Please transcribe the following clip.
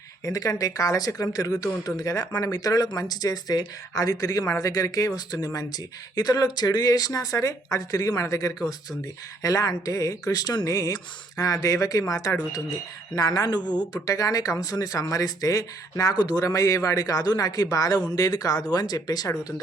ఎందుకంటే కాలచక్రం తిరుగుతూ ఉంటుంది కదా. మనం ఇతరులకు మంచి చేస్తే అది తిరిగి మన దగ్గరికే వస్తుంది మంచి. ఇతరులకు చెడు చేసినా సరే అది తిరిగి మన దగ్గరికే వస్తుంది. ఎలా అంటే కృష్ణుణ్ణి దేవకి మాత అడుగుతుంది, నాన్న నువ్వు పుట్టగానే కంసుని సంహరిస్తే నాకు దూరమయ్యేవాడి కాదు, నాకు ఈ బాధ ఉండేది కాదు అని చెప్పేసి అడుగుతుంది.